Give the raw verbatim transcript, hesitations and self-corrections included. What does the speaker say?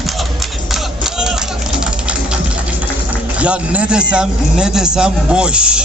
Ya ne desem ne desem boş.